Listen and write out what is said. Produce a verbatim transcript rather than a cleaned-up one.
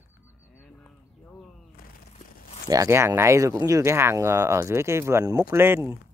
Mẹ cái hàng này rồi cũng như cái hàng ở dưới cái vườn múc lên.